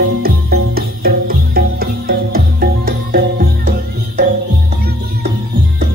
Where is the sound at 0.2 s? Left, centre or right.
Right.